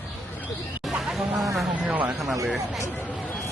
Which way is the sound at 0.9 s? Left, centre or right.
Centre.